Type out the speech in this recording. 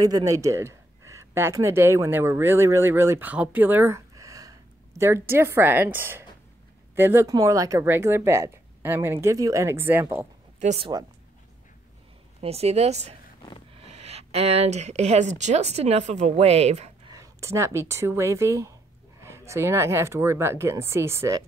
Than they did back in the day when they were really, really, really popular. They're different. They look more like a regular bed. And I'm going to give you an example. This one. Can you see this? And it has just enough of a wave to not be too wavy. So you're not going to have to worry about getting seasick.